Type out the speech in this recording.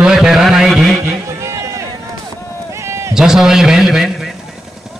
हुए थे, रन आएगी जसोल 11।